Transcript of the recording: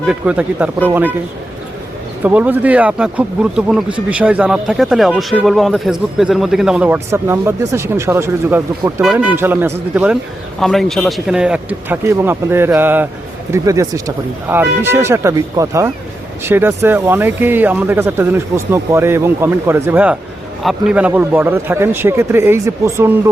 Update করে থাকি, তারপরেও অনেকে তো বলবো যদি আপনার খুব গুরুত্বপূর্ণ কিছু বিষয় জানার থাকে তাহলে অবশ্যই বলবো আমাদের ফেসবুক পেজের মধ্যে কিন্তু আমাদের হোয়াটসঅ্যাপ নাম্বার দিয়েছে, সেখানে সরাসরি যোগাযোগ করতে পারেন, ইনশাল্লাহ মেসেজ দিতে পারেন। আমরা ইনশাল্লাহ সেখানে অ্যাক্টিভ থাকি এবং আপনাদের রিপ্লাই দেওয়ার চেষ্টা করি। আর বিশেষ একটা কথা, সেটা হচ্ছে অনেকেই আমাদের কাছে একটা জিনিস প্রশ্ন করে এবং কমেন্ট করে যে ভাইয়া আপনি বেনাপোল বর্ডারে থাকেন, সেক্ষেত্রে এই যে প্রচণ্ড